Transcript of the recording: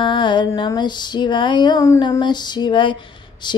નમઃ શિવાય, ઓમ નમઃ શિવાય.